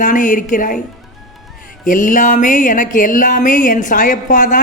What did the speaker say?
தானே இருக்கிறாய். எல்லாமே எனக்கு எல்லாமே என் சாயப்பா தான்.